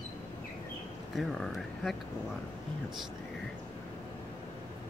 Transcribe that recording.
There are a heck of a lot of ants there.